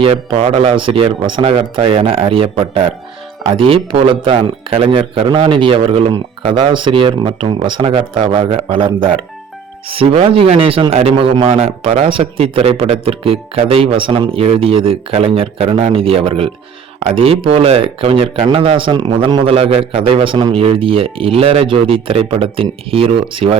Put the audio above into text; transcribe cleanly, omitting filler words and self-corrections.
பாடலாசிரியர், வசனகர்த்தா என அறியப்பட்டார். அதே போலத்தான் கலைஞர் கருணாநிதி அவர்களும் கதாசிரியர் மற்றும் வசனகர்த்தாவாக வளர்ந்தார். சிவாஜி கணேசன் அறிமுகமான பராசக்தி திரைப்படத்திற்கு கதை வசனம் எழுதியது கலைஞர் கருணாநிதி அவர்கள். அதே போல கவிஞர் கண்ணதாசன் முதன் முதலாக கதை வசனம் எழுதிய இல்லற ஜோதி திரைப்படத்தின் ஹீரோ சிவாஜி.